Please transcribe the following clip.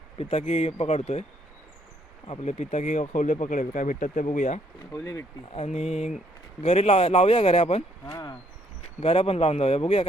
पिताकी पकडतोय. आपले पिताकी खोले पकडेल, काय भेटतात ते बघूया. खोले भेटती. आणि घरी लावूया घरी आपण. हा. घरा पण लावून जाऊया, बघूया.